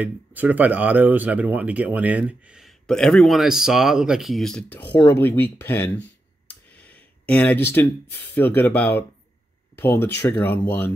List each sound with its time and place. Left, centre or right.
0.0 s speech: centre